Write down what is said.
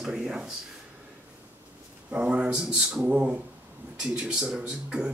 Somebody else. Well, when I was in school, the teacher said I was good.